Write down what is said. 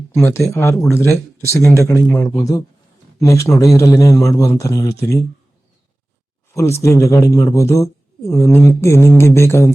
ಮತ್ತು ಆರ್ ಹೊಡೆದ್ರೆ screen recording ಮಾಡ್ಬೋದು. ನೆಕ್ಸ್ಟ್ ನೋಡಿ, ಇದರಲ್ಲಿ ಏನೇನು ಮಾಡ್ಬೋದು ಅಂತ ನಾನು ಹೇಳ್ತೀನಿ. Full screen recording ಮಾಡ್ಬೋದು. ನಿಮಗೆ ಬೇಕಾದಂಥ.